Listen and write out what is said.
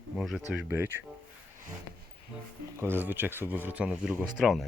Może coś być. Tylko zazwyczaj są wywrócone w drugą stronę.